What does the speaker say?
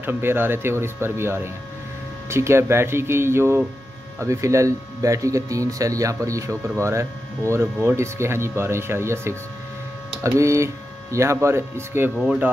Ampere आ रहे थे और इस पर भी आ रहे हैं, ठीक है। बैटरी की जो अभी फ़िलहाल बैटरी के 3 सेल यहाँ पर ये शो करवा रहा है और वोल्ट इसके हैं जी 12.6। अभी यहाँ पर इसके वोल्ट।